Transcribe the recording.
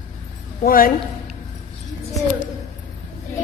1, 2.